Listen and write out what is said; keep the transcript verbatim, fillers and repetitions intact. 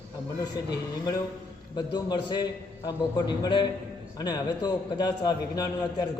આ મનુષ્ય દેહ નહીં મળ્યો, બધું મળશે, આ મોકો નહીં મળે. અને હવે તો કદાચ આ વિજ્ઞાન અત્યારે.